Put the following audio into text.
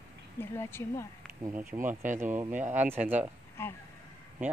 Niam hluas tsis muaj. Niam hluas tsis muaj, koj tus me ab ntxhais ntxawm. Me.